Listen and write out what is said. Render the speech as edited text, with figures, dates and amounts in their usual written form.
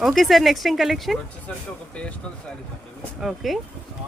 Okay sir, next ఏం collection? వచ్చేసరికి ఒక పేస్టల్ శారీస్ అండి ఇవి. ఓకే.